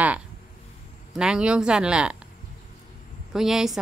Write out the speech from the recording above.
นั่งอยู่จั่งซั้นล่ะ ผู้ใหญ่